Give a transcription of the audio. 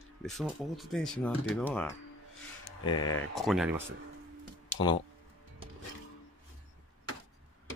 で、そのオートテンショナーっていうのは、ここにあります。この。